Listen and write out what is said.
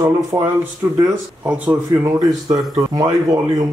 Files to disk. Also, if you notice that my volume